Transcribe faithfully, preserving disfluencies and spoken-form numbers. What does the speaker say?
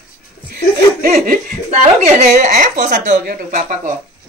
Saro ke re aya posa do kyo do papa ko.